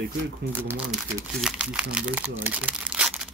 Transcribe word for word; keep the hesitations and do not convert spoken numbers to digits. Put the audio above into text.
Avec quoi le congruent avec euh, tous les petits symboles sur la carte?